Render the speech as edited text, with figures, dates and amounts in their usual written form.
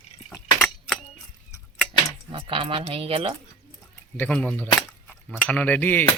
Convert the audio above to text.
মাখা আমার হয়ে গেল। দেখুন বন্ধুরা, মাখানো রেডি।